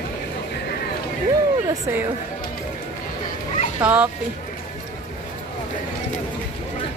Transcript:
Desceu. Top.